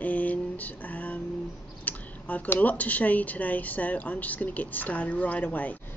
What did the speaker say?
And I've got a lot to show you today, so I'm just going to get started right away.